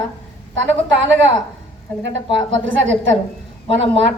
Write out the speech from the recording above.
తనకు తానుగా, ఎందుకంటే పత్రిసార్ చెప్తారు మనం.